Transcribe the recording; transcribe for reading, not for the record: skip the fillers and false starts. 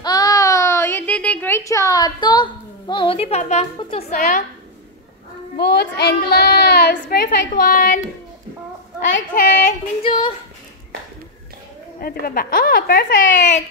Oh, you did a great job. 또, 뭐 어디 봐봐. 붙였어요? Boots and gloves. Perfect one. Okay, 민주. 어디 봐봐. Oh, perfect.